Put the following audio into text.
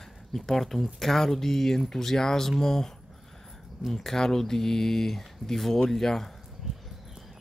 Mi porta un calo di entusiasmo, un calo di voglia.